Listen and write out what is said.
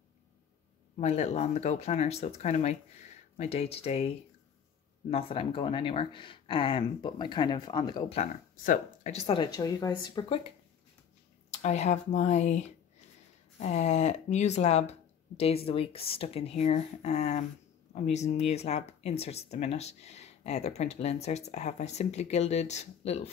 My little on-the-go planner. So it's kind of my day-to-day, not that I'm going anywhere, but my kind of on-the-go planner. So I just thought I'd show you guys super quick. I have my MuseLab days of the week stuck in here. I'm using MuseLab inserts at the minute. They're printable inserts. I have my Simply Gilded little